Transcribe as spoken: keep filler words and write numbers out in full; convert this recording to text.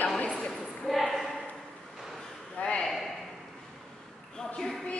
Always gets his Yes. Good. Watch your feet.